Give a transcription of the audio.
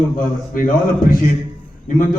Will all appreciate ನಿಮ್ಮಂತ.